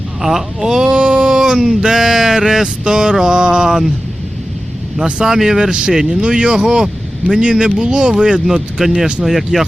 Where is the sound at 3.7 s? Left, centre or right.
Centre.